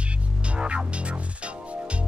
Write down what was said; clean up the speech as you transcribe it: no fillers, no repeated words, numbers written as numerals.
(no speech)